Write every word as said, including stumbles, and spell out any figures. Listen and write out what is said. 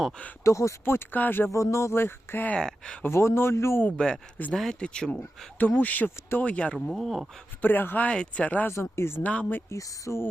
То Господь каже, воно легке, воно любе. Знаєте чому? Тому що в то ярмо впрягається разом із нами Ісус.